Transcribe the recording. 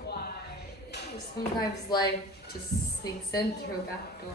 Sometimes life just sneaks in through a back door.